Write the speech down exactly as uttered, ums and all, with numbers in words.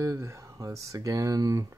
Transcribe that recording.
Let's again.